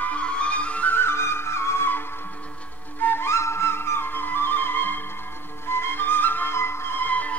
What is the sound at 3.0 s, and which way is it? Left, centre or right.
Music, left.